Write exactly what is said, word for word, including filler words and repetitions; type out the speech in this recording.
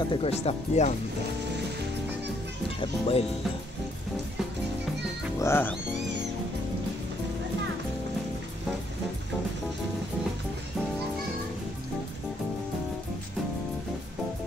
Guardate questa pianta, che bella! Wow!